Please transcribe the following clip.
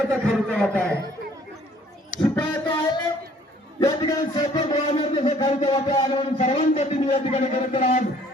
खारीचा वाटा आहे, शिपायाचा आहे या ठिकाणी, स्वयंपाक वाहण्याचा खारीचा वाटा आहे. आणि म्हणून सर्वांसाठी मी या ठिकाणी खरं तर आज.